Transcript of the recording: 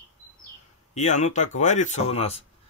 И оно так варится у нас.